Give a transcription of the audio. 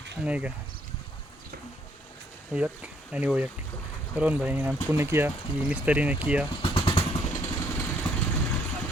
नाही का? एक आणि वो एक. रोहन भाई ने हमको ने किया, ये मिस्त्री ने किया.